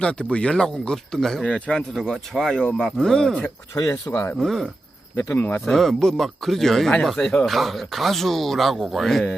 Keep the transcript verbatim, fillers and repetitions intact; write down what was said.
한테 뭐 연락 온 거 없던가요? 예, 저한테도 그 좋아요 막 응. 그 제- 조회수가 어, 몇백 명 왔어요. 어, 뭐 막 그러죠. 예, 많이 막 왔어요. 가, 가수라고. 예.